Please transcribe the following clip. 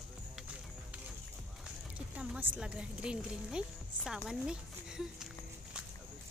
कितना मस्त लग रहा है ग्रीन ग्रीन में सावन में।